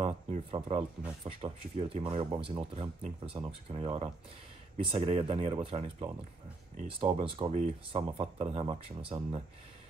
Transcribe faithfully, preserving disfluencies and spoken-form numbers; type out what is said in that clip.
Att nu framförallt de här första tjugofyra timmarna jobba med sin återhämtning för att sen också kunna göra vissa grejer där nere på träningsplanen. I staben ska vi sammanfatta den här matchen och sen.